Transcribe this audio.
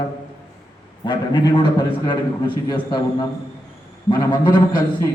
వాటన్నిటిని కూడా పరిష్కారానికి కృషి చేస్తూ ఉన్నాం. మనమందరం కలిసి.